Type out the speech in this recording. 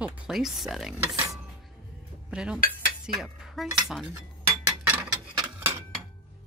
Place settings, but I don't see a price on.